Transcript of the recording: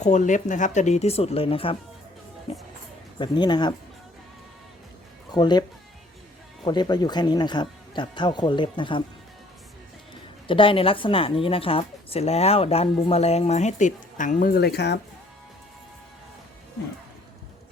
โคนเล็บนะครับ จะดีที่สุดเลยนะครับ แบบนี้นะครับ โคนเล็บ โคนเล็บเราอยู่แค่นี้นะครับ จับเท่าโคนเล็บนะครับ จะได้ในลักษณะนี้นะครับ เสร็จแล้วดันบูมแมลงมาให้ติดหลังมือเลยครับ